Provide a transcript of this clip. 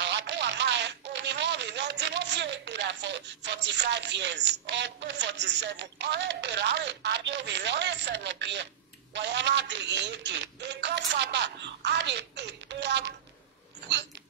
Abu wa ma rẹn, ovbi mwẹ ovbi mwẹ, Eddie Murphy gberra for 45 years, ọ gbe 47, ọ re gberra, ọ re kpa rrie ovbi mwẹ, ọ re sẹ ne ọ biẹ. Wa ya na deghẹ iyeke, e godfather, a rhie egbe